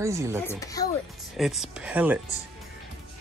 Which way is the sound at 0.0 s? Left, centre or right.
Centre.